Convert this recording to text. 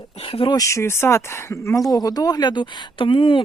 Вирощую сад малого догляду, тому.